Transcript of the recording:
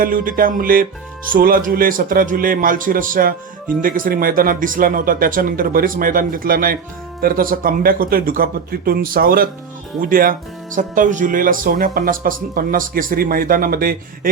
झाली होती, त्यामुळे 16 जुलै, 17 जुलै माळशिरसच्या हिंदकेसरी मैदानात दिसला नव्हता. त्याच्यानंतर बरेच मैदान दिसला नाही, तर त्याचा कमबॅक होतोय दुखापतीतून सावरत. उद्या 27 जुलैला सोन्या 50 50 केसरी मैदानामध्ये.